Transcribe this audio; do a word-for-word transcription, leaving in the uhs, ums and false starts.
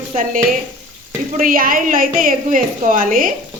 అన్నీ. ఇప్పుడు ఈ ఆయిల్లో అయితే ఎగ్గు వేసుకోవాలి.